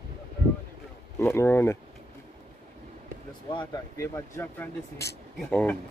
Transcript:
Nothing around there. Just water. If you ever drop from this thing. Oh.